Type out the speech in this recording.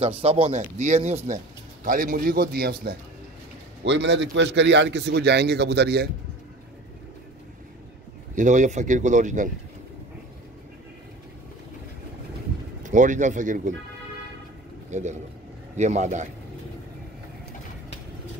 सबों ने दिए नहीं उसने, खाली मुझी को दिए उसने। वही मैंने रिक्वेस्ट करी यार किसी को जाएंगे कबूतर। ये देखो, ये फ़कीर कुल ओरिजिनल, ओरिजिनल फ़कीर कुल, ये देख लो, ये मादा है।